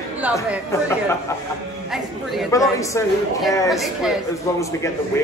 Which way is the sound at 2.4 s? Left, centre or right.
Centre.